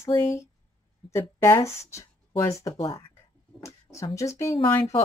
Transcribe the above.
The best was the black. So I'm just being mindful.